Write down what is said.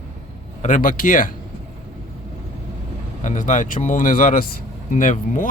Рибаки. Я не знаю, чому вони зараз не в морі.